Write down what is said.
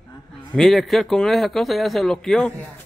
Mire que él con esa cosa ya se loqueó.